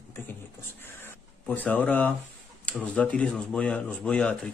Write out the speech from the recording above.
Pequeñitos. Pues ahora los dátiles los voy a